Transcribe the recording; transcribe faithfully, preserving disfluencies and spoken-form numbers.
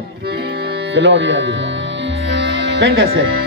Gloria a Dios. Véngase.